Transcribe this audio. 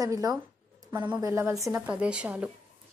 వేసవిలో మనము వెళ్ళవలసిన ప్రదేశాలు.